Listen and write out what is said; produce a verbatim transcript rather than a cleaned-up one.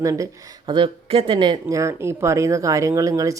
അതൊക്കെ തന്നെ ഞാൻ ഈ പറയുന്ന കാര്യങ്ങൾ നിങ്ങൾ.